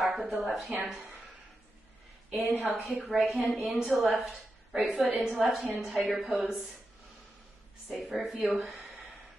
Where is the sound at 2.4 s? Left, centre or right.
Left.